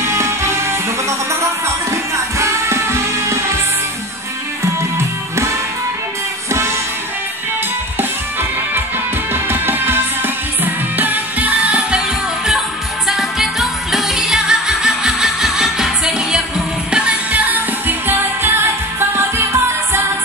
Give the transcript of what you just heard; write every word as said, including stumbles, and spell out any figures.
สนุกกันต่อกับนักร้องสาวในทีมงานครับ